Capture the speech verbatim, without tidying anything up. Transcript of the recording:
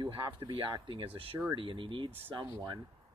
You have to be acting as a surety, and he needs someone.